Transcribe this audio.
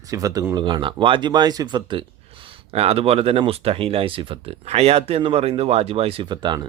സിഫത്തുകളും കാണാം. വാജിബായ സിഫത്ത്, അതുപോലെ തന്നെ മുസ്തഹീലായ സിഫത്ത്. ഹയാത്ത് എന്ന് പറയുന്നത് വാജിബായ സിഫത്താണ്.